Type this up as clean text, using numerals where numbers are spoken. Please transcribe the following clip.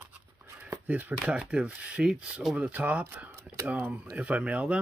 these protective sheets over the top if I mail them.